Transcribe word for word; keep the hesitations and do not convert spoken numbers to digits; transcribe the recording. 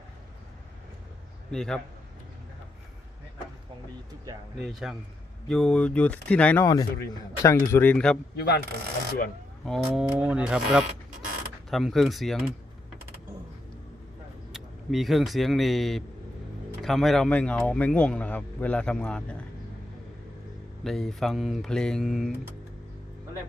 นี่ครับ แนะนำของดีทุกอย่าง นี่ช่าง อยู่อยู่ที่ไหนนอเนี่ย สุรินทร์ครับ ช่างอยู่สุรินทร์ครับ อยู่บ้านผมลำดวน อ๋อ นี่ครับรับทำเครื่องเสียง มีเครื่องเสียงนี่ทำให้เราไม่เหงาไม่ง่วงนะครับ เวลาทำงานเนี่ยได้ฟังเพลง ตอนแรก